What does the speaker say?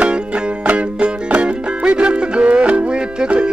We took the good, we took the